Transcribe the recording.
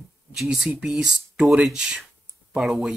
GCP storage पड़ा हुआ।